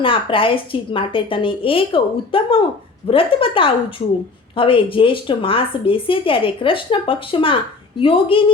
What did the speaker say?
પ્રાયશ્ચિત માટે તને એક ઉત્તમ વ્રત બતાવું છું. હવે જ્યેષ્ઠ માસ બેસે ત્યારે કૃષ્ણ પક્ષમાં યોગીની.